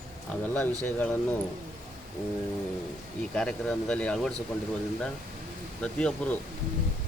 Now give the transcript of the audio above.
ಅವೆಲ್ಲ ವಿಷಯಗಳನ್ನು ಈ ಕಾರ್ಯಕ್ರಮದಲ್ಲಿ ಅಳವಡಿಸಿಕೊಂಡಿರುವುದರಿಂದ ಪ್ರತಿಯೊಬ್ಬರು.